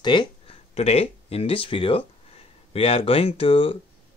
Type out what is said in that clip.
Today in this video we are going to